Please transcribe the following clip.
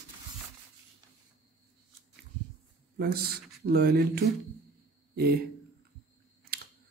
Plus 9 into a.